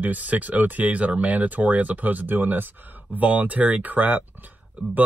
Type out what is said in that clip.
Do 6 OTAs that are mandatory as opposed to doing this voluntary crap. But